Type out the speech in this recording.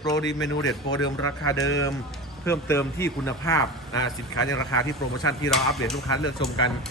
โปรดีเมนูเด็ดโปรเดิมราคาเดิม เพิ่มเติมที่คุณภาพสินค้าในราคาที่โปรโมชั่นที่เราอัปเดตลูกค้าเลือกชมกัน